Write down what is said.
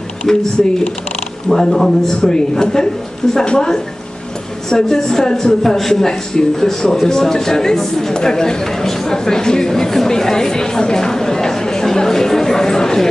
Use the one on the screen, okay? Does that work? So just turn to the person next to you, just sort yourself out. Okay. So you can be A. Okay.